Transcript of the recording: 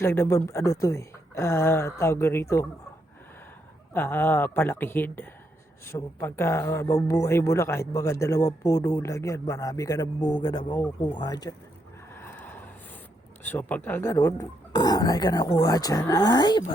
Lang naman ano to eh, tawag rito, palakihin. So pagka mabuhay mo na kahit mga dalawang puno lang yan, marami ka ng bunga na makukuha dyan. So pagka ganun, marami ka nakuha dyan, ay.